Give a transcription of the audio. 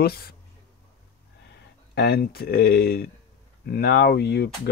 And now you